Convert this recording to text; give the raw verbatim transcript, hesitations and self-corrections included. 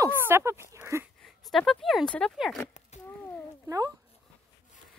Step up here. Step up here and sit up here. No. No?